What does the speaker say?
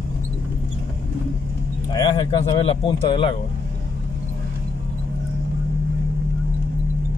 Allá se alcanza a ver la punta del lago.